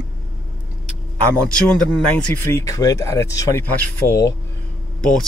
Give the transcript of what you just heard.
I'm on 293 quid and it's 20 past 4, but